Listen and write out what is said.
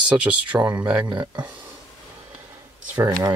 Such a strong magnet. It's very nice.